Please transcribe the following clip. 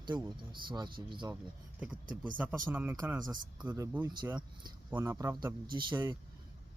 Tyłu, słuchajcie widzowie, tego typu. Zapraszam na mój kanał, zasubskrybujcie, bo naprawdę dzisiaj.